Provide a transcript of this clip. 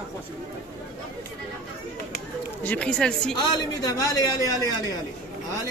J'ai pris celle-ci. Allez mesdames, allez, allez, allez, allez, allez. Allez.